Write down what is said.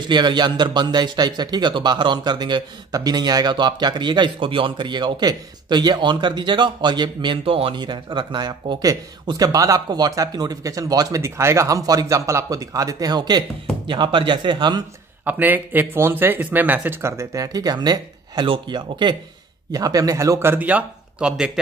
इसलिए अगर ये अंदर बंद है इस टाइप से, ठीक है, तो बाहर ऑन कर देंगे तब भी नहीं आएगा। तो आप क्या करिएगा, इसको भी ऑन करिएगा। ओके, तो ये ऑन कर दीजिएगा और ये मेन तो ऑन ही रखना है आपको। ओके, उसके बाद आपको व्हाट्सएप की नोटिफिकेशन वॉच में दिखाएगा। हम फॉर एग्जांपल आपको दिखा देते हैं। ओके, यहाँ पर जैसे हम अपने एक फोन से इसमें मैसेज कर देते हैं, ठीक है, हमने हेलो किया। ओके, यहाँ पे हमने हेलो कर दिया, तो अब देखते हैं।